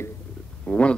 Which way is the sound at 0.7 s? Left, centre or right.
Left.